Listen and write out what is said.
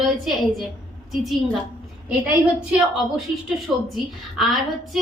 রয়েছে এই যে চিচিঙ্গা, এটাই হচ্ছে অবশিষ্ট সবজি। আর হচ্ছে।